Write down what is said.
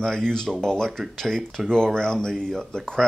I used electric tape to go around the crack.